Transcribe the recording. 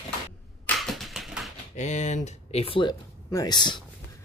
And a flip. Nice.